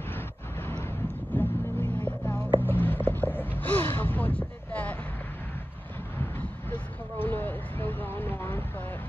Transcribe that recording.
Definitely nice out. Unfortunate that this corona is still going on, but.